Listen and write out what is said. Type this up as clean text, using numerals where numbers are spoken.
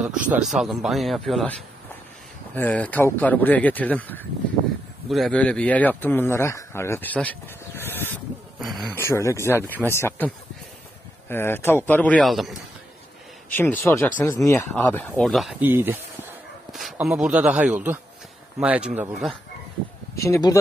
Kuşları saldım, banyo yapıyorlar. Tavukları buraya getirdim. Buraya böyle bir yer yaptım bunlara arkadaşlar. Şöyle güzel bir kümes yaptım. Tavukları buraya aldım. Şimdi soracaksınız niye abi orada iyiydi. Ama burada daha iyi oldu. Mayacım da burada. Şimdi burada.